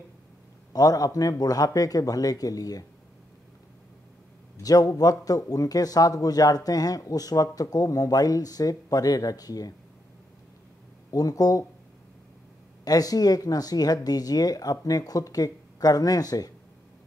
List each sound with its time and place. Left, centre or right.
0.7 s speech: left
4.6 s speech: left
11.1 s speech: left
12.8 s speech: left